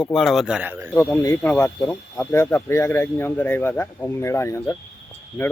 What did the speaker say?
વાળા વધારે આવે. તો તમને એ પણ વાત કરું, આપણે હતા પ્રયાગરાજની અંદર આવ્યા હતા કુંભ મેળાની અંદર. મેળો.